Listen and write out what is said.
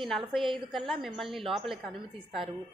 45 కల్లా మిమ్మల్ని లోపలికి అనుమతిస్తారు.